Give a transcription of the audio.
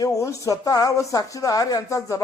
येऊन स्वतः व साक्षीदार यांचा जबाब.